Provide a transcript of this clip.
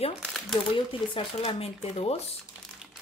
Yo voy a utilizar solamente dos.